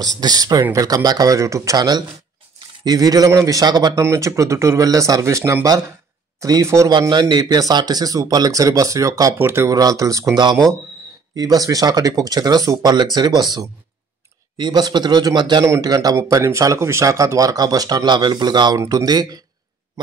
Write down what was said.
This is Praveen. Welcome back our YouTube channel. ఈ వీడియోలో మనం విశాఖపట్నం నుంచి ప్రొద్దుటూరు వెళ్ళే service number 3419 APSRTC super luxury bus యొక్క పూర్తి వివరాలు తెలుసుకుందాము. ఈ బస్ విశాఖ డిపోకు చెందిన super luxury bus. ఈ బస్సు ప్రతిరోజు మధ్యాహ్నం 1:30 విశాఖ ద్వారకా బస్ స్టాండ్లో అవైలబుల్గా ఉంటుంది.